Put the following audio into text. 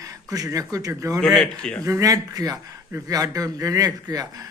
कुछ न कुछ डोनेट किया, रुपया डोनेट किया।